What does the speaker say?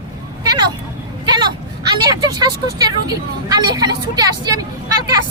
কেন কেন? আমি একজন শ্বাসকষ্টের রোগী, আমি এখানে ছুটে আসছি, আমি কালকে আসছি।